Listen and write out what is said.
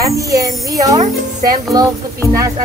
And we are Send Love to Pinas.